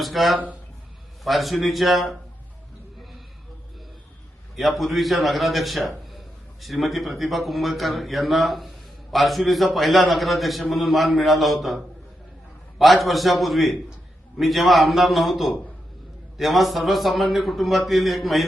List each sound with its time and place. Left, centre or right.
0.0 s a man's voice: centre
0.3 s speech: right
1.2 s a man's voice: centre
4.5 s a man's voice: centre
12.8 s a man's voice: centre